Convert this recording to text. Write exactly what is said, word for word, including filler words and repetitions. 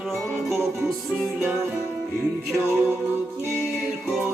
Kokusuyla ülke olup gir.